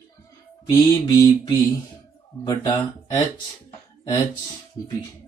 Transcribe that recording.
PBP बटा HHB।